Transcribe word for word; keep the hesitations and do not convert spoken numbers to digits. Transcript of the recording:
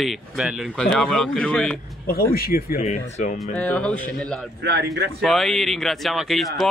Sì, bello, rinquadriamolo anche lui. Wakaushi che fine ha fatto? Insomma, Eh, Wakaushi è nell'album. Poi ringraziamo anche gli sponsor.